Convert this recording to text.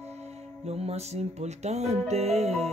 Lo más importante.